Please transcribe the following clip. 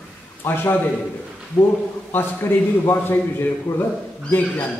Aşağı da inebilir. Bu asgari bir varsayım üzerine kurulan denklem.